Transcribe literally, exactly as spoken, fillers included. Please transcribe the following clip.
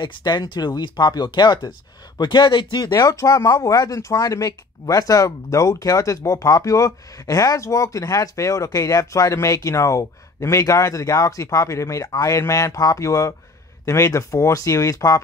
extend to the least popular characters. But yeah, they do. They are trying. Marvel has been trying to make lesser known characters more popular. It has worked and has failed. Okay, they have tried to make, you know, they made Guardians of the Galaxy popular. They made Iron Man popular. They made the Thor series popular.